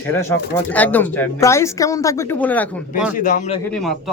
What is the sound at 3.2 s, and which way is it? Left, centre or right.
Speech, left.